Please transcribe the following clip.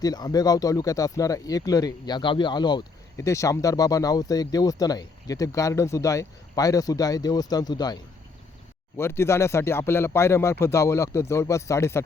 आंबेगाव तालुक्यात असणारा एकलहरे या गावी आलो आहोत. येथे शामदार बाबा नावाचं एक देवस्थान आहे, जेथे गार्डनसुद्धा आहे, पायऱ्यासुद्धा आहे, देवस्थानसुद्धा आहे. वरती जाण्यासाठी आपल्याला पायऱ्यामार्फत जावं लागतं. जवळपास 7.5.